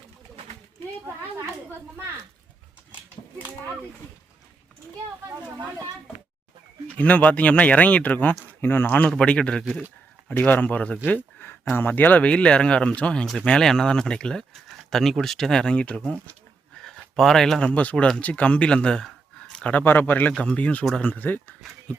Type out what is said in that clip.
இன்னும் பார்த்தீங்க அப்படின்னா இறங்கிட்டு இருக்கோம். இன்னும் 400 படிக்கட்டு இருக்குது அடிவாரம் போகிறதுக்கு. நாங்கள் மத்தியானம் வெயிலில் இறங்க ஆரம்பித்தோம். எங்களுக்கு மேலே அன்னதானம் கிடைக்கல. தண்ணி குடிச்சிட்டே தான் இறங்கிட்டு இருக்கோம். பாறையெல்லாம் ரொம்ப சூடாக இருந்துச்சு. கம்பியில் அந்த கடப்பாறை பாறையில் கம்பியும் சூடாக இருந்தது.